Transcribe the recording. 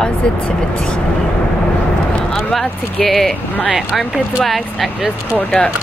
Positivity. I'm about to get my armpits waxed. I just pulled up.